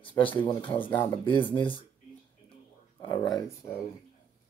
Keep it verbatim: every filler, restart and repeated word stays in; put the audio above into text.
especially when it comes down to business. All right, so.